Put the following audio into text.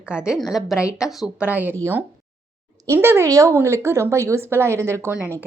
இருக்காது. நல்லா பிரைட்டாக சூப்பராக எரியும். இந்த வீடியோ உங்களுக்கு ரொம்ப யூஸ்ஃபுல்லாக இருந்திருக்கும்னு நினைக்கிறேன்.